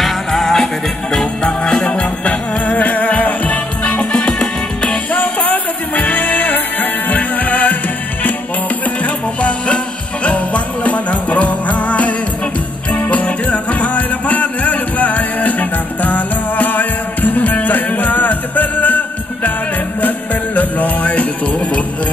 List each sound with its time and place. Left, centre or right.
0.0 s music: centre
1.4 s music: centre
4.1 s music: centre
5.1 s music: left
9.0 s music: left